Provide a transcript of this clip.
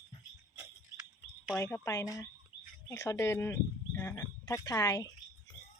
ปล่อยเข้าไปนะคะ ให้เขาเดิน ทักทาย